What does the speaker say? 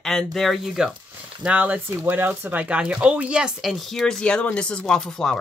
And there you go. Now let's see, what else have I got here? Oh yes, and here's the other one. This is Waffleflower.